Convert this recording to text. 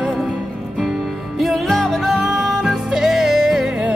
Your love and honesty.